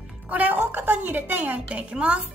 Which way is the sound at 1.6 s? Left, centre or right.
Right.